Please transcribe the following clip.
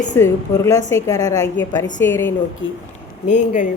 இயேசு பொருளாசைக்காரராகிய பரிசேயரை நோக்கி, நீங்கள்.